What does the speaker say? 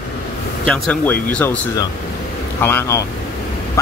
养成鮪鱼寿司了，好吗？哦。